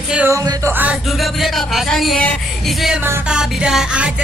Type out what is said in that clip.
होंगे। तो आज दुर्गा पूजा का भाषण ही है, इसलिए माँ का विदाई आज।